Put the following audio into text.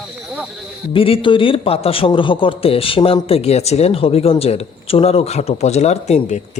বিড়ি তৈরির পাতা সংগ্রহ করতে সীমান্তে গিয়েছিলেন হবিগঞ্জের চুনারুঘাট উপজেলার তিন ব্যক্তি।